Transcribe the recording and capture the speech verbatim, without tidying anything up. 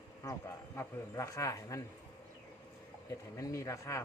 เฮาก็มาเพิ่มราคาให้มัน เฮ็ดให้มันมีราคา